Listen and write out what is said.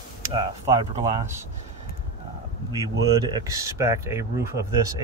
Fiberglass. We would expect a roof of this